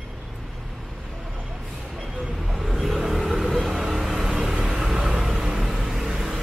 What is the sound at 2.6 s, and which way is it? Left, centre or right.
Vehicle, centre.